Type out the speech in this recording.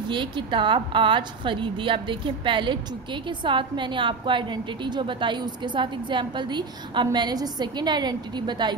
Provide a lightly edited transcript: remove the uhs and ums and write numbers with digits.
ये किताब आज ख़रीदी। अब देखें, पहले चुके के साथ मैंने आपको आइडेंटिटी जो बताई उसके साथ एग्जाम्पल दी, अब मैंने जो सेकंड आइडेंटिटी बताई।